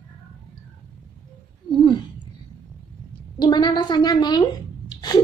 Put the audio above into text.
Gimana rasanya, Neng?